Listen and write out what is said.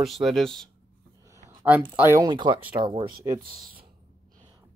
That is. I only collect Star Wars. It's.